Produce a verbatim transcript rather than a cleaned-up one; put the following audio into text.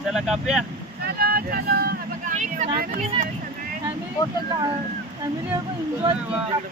चला कापूया. चलो चलो, हे बघा, आम्ही एवढे बसलोय सगळे. Family family enjoy.